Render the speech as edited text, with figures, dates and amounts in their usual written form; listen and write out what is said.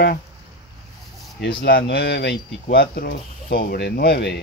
Es la 924 sobre 9.